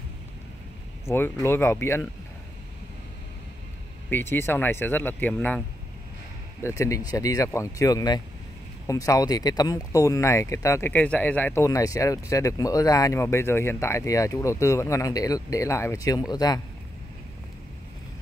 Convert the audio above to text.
Lối vào biển. Vị trí sau này sẽ rất là tiềm năng. Để Thiện Định sẽ đi ra quảng trường đây. Hôm sau thì cái tấm tôn này, cái dãy tôn này sẽ được mở ra, nhưng mà bây giờ hiện tại thì chủ đầu tư vẫn còn đang để lại và chưa mở ra.